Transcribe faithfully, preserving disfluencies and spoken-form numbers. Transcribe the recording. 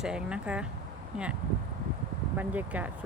สงนะคะ เนี่ย บรรยากาศ